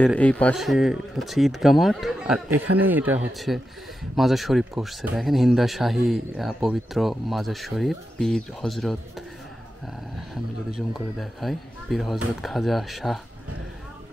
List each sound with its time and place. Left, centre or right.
0.0 s speech: centre
10.3 s speech: centre